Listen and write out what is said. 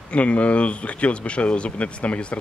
Ну, хотілося б ще зупинитися на магістратурі.